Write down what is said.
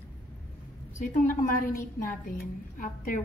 So itong nakamarinate natin, after